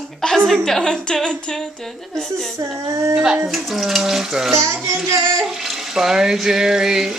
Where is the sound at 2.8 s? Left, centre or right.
Right.